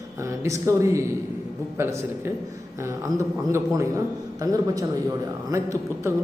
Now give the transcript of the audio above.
Discovery book palace இருக்குது. அங்கே போனீங்கன்னா தங்கர் பச்சான் ஐயோட அனைத்து புத்தகங்களும்.